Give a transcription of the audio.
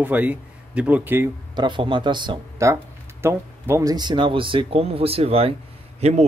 Aí de bloqueio para formatação, tá? Então vamos ensinar você como você vai remover.